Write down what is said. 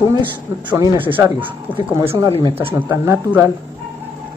Perfumes son innecesarios, porque como es una alimentación tan natural,